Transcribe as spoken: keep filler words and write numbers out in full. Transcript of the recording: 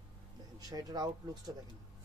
দেখেন শাড়িটার আউটলুকসটা দেখেন।